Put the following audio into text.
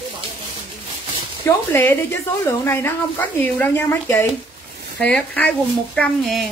Chốt lẹ đi chứ số lượng này nó không có nhiều đâu nha mấy chị. Thiệt, hai quần 100 ngàn.